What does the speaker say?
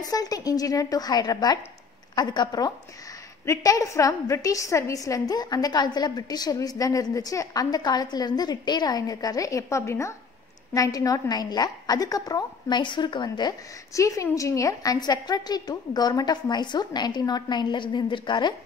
Consulting engineer to Hyderabad. அதுக்கப்புறம் retired from British சர்வீஸ்லேருந்து, அந்த காலத்தில் பிரிட்டிஷ் சர்வீஸ் தானே இருந்துச்சு, அந்த காலத்துலேருந்து ரிட்டையர் ஆகிருக்காரு. எப்போ அப்படின்னா 1909. அதுக்கப்புறம் மைசூருக்கு வந்து chief engineer and secretary to government of Mysore 1909 இருந்திருக்காரு.